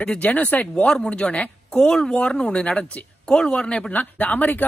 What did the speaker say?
இந்த ஜெனோசைட் வார் முடிஞ்சோடனே கோல்ட் வார்னு ஒண்ணு நடந்துச்சு. கோல்ட் வார்னு எப்படின்னா, இந்த அமெரிக்கா